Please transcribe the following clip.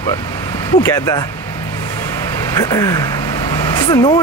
But we'll get there. It's just annoying.